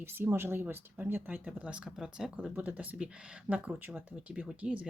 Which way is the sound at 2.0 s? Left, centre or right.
Centre.